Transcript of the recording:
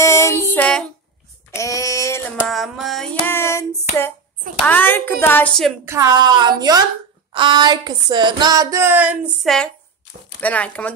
Yense, elmamı yense, arkadaşım kamyon arkasına dönse. Ben arkama.